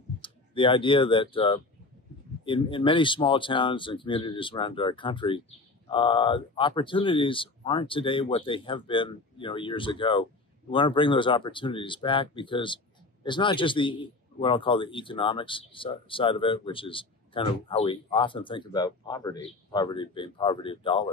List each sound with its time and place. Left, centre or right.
0.2 s speech: centre